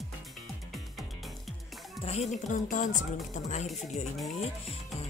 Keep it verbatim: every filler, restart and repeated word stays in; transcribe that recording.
Terakhir nih penonton, sebelum kita mengakhiri video ini, eh,